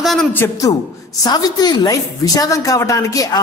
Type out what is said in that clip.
సమాధానం చెప్తూ సావిత్రి లైఫ్ విషాదం కావటానికి ఆ